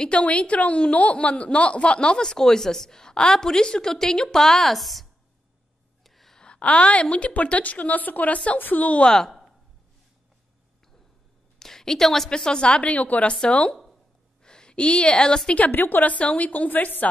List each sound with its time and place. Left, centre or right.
0.0 s a woman's voice: left; by 5.0 s centre
6.0 s gasp: centre
6.4 s a woman's voice: centre
9.0 s a woman's voice: centre
11.6 s a woman's voice: centre; by 13.3 s left
13.3 s a woman's voice: centre
15.7 s a woman's voice: left